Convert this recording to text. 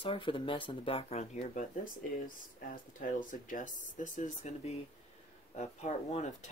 Sorry for the mess in the background here, but this is, as the title suggests, this is going to be part one of